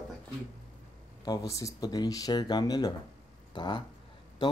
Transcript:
Aqui para vocês poderem enxergar melhor, tá? Então.